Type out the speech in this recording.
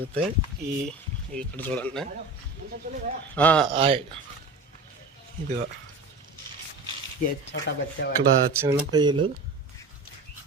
అయితే ఇక్కడ చూడండి. ఇదిగో ఇక్కడ చిన్న పొయ్యిలు.